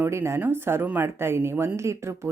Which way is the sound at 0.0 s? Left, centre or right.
Right.